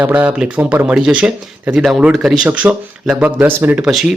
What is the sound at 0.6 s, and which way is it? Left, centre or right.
Speech, right.